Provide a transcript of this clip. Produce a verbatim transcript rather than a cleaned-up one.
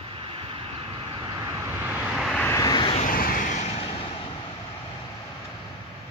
(no speech)